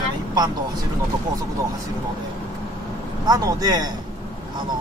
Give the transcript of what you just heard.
一般道を走るのと高速道を走るので。なので、